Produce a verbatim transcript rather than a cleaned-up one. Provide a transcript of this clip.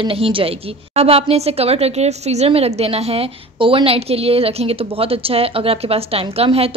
नहीं जाएगी। अब आपने इसे कवर करके फ्रीज़र में रख देना है। ओवरनाइट के लिए रखेंगे तो बहुत अच्छा है। अगर आपके पास टाइम कम है तो।